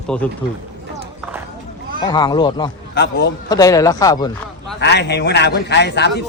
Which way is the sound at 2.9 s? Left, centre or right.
Left.